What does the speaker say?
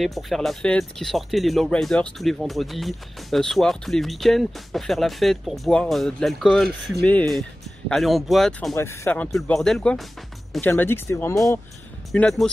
Pour faire la fête, qui sortaient les lowriders tous les vendredis soirs, tous les week-ends, pour faire la fête, pour boire de l'alcool, fumer et aller en boîte, enfin bref, faire un peu le bordel quoi. Donc elle m'a dit que c'était vraiment une atmosphère.